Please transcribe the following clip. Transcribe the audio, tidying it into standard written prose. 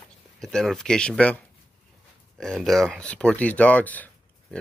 Hit that notification bell and support these dogs.